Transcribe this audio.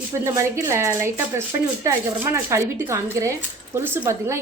இப்போ இந்த மாதிரிக்கு லைட்டாக ப்ரெஸ் பண்ணி விட்டு அதுக்கப்புறமா நான் கழுவிட்டு காமிக்கிறேன். கொலுசு பார்த்தீங்களா?